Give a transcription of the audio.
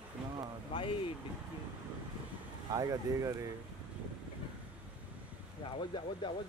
भाई डिक्की। आएगा, देगा रे। आवाज दे, आवाज दे, आवाज.